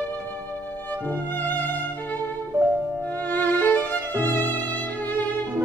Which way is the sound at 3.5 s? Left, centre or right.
Left.